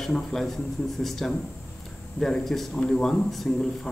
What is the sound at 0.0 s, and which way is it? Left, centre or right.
A man's voice, centre.